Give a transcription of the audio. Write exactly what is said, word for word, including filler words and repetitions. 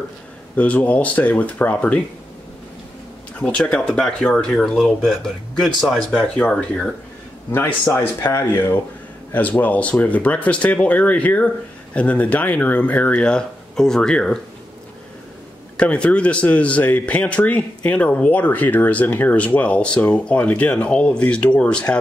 Those will all stay with the property. We'll check out the backyard here in a little bit, but a good sized backyard here. Nice sized patio as well. So we have the breakfast table area here, and then the dining room area over here. Coming through, this is a pantry, and our water heater is in here as well. So on again, all of these doors have